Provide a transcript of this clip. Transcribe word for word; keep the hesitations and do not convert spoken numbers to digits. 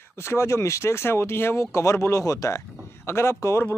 उसके बाद जो मिस्टेक्स हैं होती हैं वो कवर ब्लॉक होता है। अगर आप कवर